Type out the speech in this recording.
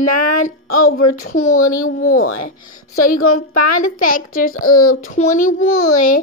9 over 21. So you're going to find the factors of 21.